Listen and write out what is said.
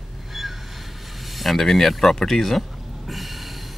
And the vineyard properties, huh?